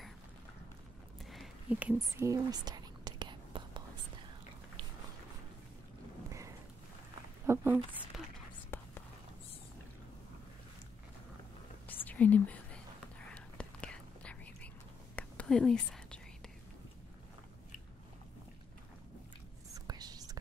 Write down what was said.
You can see we're starting to get bubbles now. Bubbles, bubbles, bubbles. Just trying to move it around and get everything completely saturated. Squish, squish.